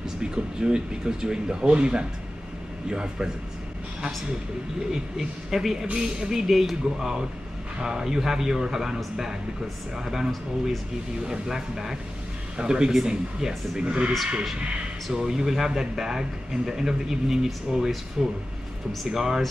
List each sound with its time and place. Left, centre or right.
0.2 s speech: centre
4.9 s speech: centre
15.0 s speech: centre